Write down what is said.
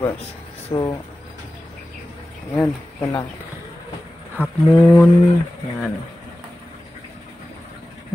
So, ayan, ito na. Half moon, yan.